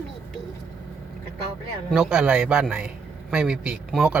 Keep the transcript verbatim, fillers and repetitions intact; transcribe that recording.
มีปีก ก็ตอบแล้ว นกอะไรบ้านไหน ไม่มีปีกนก